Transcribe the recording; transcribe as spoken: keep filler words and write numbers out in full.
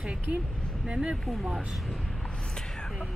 Երեխեքին մեմե գումար։